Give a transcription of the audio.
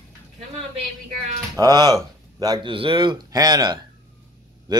Come on, baby girl. Oh, Dr. Zoo, Hannah.